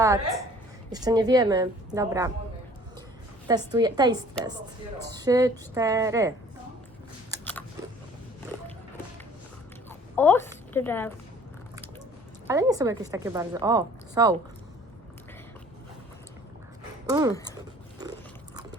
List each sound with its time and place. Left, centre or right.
0.9 s a woman's voice: centre
3.4 s a woman's voice: centre
10.2 s a woman's voice: centre
12.5 s a woman's voice: centre
17.1 s a woman's voice: centre